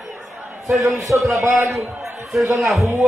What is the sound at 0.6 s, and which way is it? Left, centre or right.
Speech, centre.